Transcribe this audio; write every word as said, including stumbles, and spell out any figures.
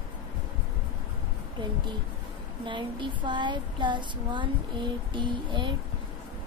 Twenty. Ninety-five plus one eighty-eight.